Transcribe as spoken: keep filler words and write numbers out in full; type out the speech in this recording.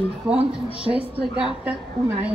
Fond, šest legata u